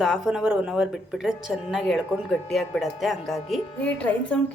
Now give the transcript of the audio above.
Half an hour, 1 hour ಬಿಟ್ಬಿಟ್ರೆ ಚೆನ್ನಾಗಿ ಎಳ್ಕೊಂಡು ಗಟ್ಟಿಯಾಗಿ ಬಿಡತ್ತೆ. ಹಂಗಾಗಿ ಈ ಟ್ರೈನ್ ಸೌಂಡ್.